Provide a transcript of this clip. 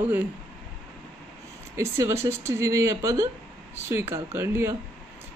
इससे वशिष्ठ जी ने यह पद स्वीकार कर लिया।